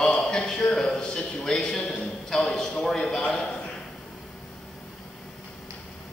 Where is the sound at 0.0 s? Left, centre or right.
Centre.